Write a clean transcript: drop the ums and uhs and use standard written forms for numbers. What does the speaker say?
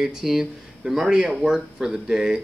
18, and I'm already at work for the day.